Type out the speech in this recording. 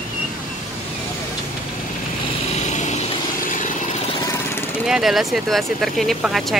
Ini adalah situasi terkini pengecekan.